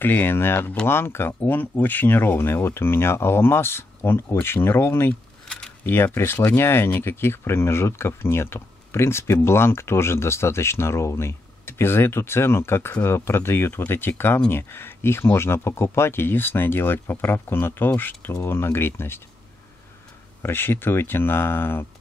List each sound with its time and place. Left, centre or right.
0.0 s speech: left
6.1 s speech: left
20.4 s speech: left